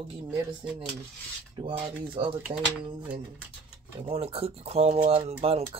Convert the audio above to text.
Get medicine and do all these other things, and they want a cookie crumble. I bought them.